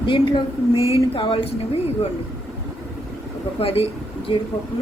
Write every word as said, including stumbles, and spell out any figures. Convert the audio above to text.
దీంట్లోకి మెయిన్ కావాల్సినవి ఇగోండి, ఒక పది జీడిపప్పులు.